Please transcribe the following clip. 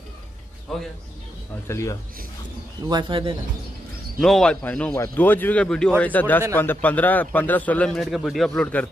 हो गया। हाँ चलिए। वाईफाई देना। No wifi, no wifi. 2 GB का वीडियो हो जाता है, 10 15 15 15 16 मिनट का वीडियो अपलोड करते।